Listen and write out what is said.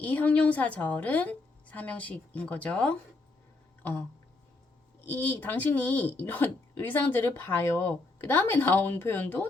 이 형용사절은 삼형식인 거죠. 이 당신이 이런 의상들을 봐요. 그 다음에 나온 표현도